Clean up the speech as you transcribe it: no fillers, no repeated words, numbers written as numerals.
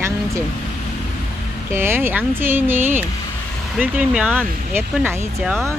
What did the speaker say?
양진. 이렇게 양진이 물들면 예쁜 아이죠.